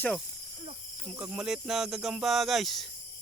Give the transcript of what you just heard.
So, mukhang maliit na gagamba, guys.